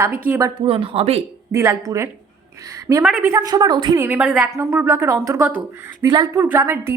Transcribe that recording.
দাবি কি এবার পূরণ হবে দিলালপুরের? মেমারি বিধানসভার অধীনে মেমারির ১ নম্বর ব্লকের অন্তর্গত দিলালপুর গ্রামের।